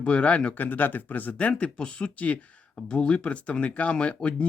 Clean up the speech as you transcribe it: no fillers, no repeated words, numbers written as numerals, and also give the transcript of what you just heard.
Реально кандидати в президенти, по суті, були представниками однієї.